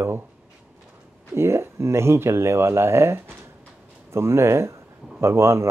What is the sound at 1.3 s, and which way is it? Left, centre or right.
Speech, right.